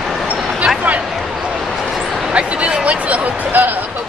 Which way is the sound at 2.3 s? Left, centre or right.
Right.